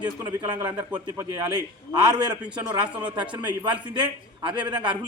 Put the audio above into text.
చేసుకున్న వికలాంగులందరికీ వర్తింపజేయాలి. 6,000 పింఛను రాష్ట్రంలో తక్షణమే ఇవ్వాల్సిందే. అదేవిధంగా అర్హులు.